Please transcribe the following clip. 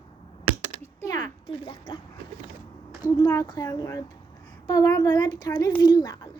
Bitti. Ya dur bir dakika. Bunlar koyanlar. Babam bana bir tane villa alır.